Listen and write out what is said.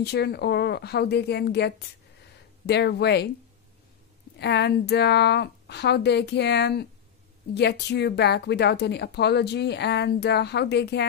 Or how they can get their way, and how they can get you back without any apology, and how they can.